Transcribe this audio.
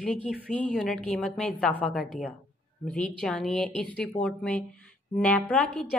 बिजली की फ़ी यूनिट कीमत में इजाफा कर दिया। मज़ीद जानिए इस रिपोर्ट में। नेपरा की।